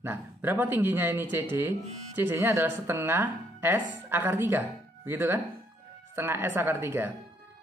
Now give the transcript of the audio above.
Nah, berapa tingginya ini CD? CD-nya adalah setengah S akar 3, begitu kan? Setengah S akar 3.